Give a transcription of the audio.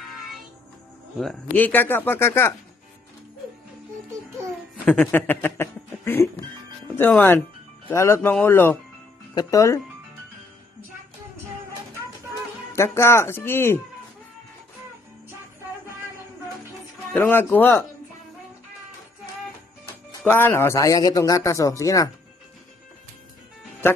Wala. Gi, kaka pa, kaka. Ito man. Salot mang ulo. Katol. Kaka, sige. Pero nga kuha. Kuha na, oh, sayang itong gatas oh. Sige na.